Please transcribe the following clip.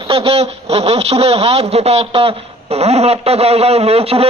যে বক্সুলের হাট, যেটা একটা ভিড়ভাট্টা জায়গায় হয়েছিল।